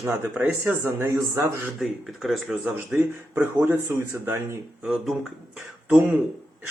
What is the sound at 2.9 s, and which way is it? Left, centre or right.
Speech, right.